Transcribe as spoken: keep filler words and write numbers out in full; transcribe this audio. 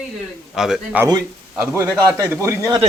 അതെ, ആ പോയി, അത് പോയി. കാറ്റാ, ഇത് പൊരിഞ്ഞ കാറ്റാ.